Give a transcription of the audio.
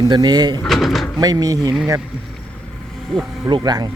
ตัวนี้ ไม่มีหินครับ อู้ลูกรัง